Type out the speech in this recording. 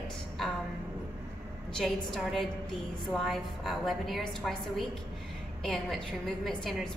Jade started these live webinars twice a week and went through movement standards.